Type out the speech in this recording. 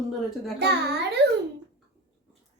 সুন্দর হয়েছে, দেখো। দারুণ।